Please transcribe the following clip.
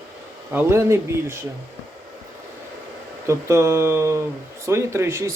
Але не більше. Тобто свої 3,6.